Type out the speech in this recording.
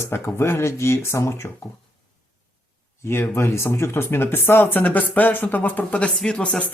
Безпека в вигляді самотьоку. Є в вигляді самотьоку, хтось мені написав, це небезпечно, там у вас пропаде світло, все.